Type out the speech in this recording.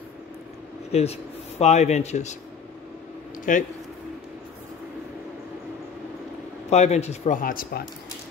It is 5 inches. Okay? 5 inches for a hot spot.